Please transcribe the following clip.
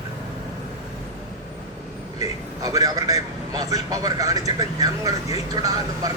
ഇല്ലേ? അവരവരുടെ muscle power കാണിച്ചിട്ട് ഞങ്ങൾ ജയിച്ചുടാ എന്നും പറഞ്ഞ്.